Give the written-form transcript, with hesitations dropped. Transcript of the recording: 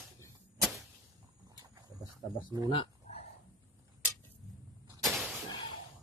Tabas-tabas muna.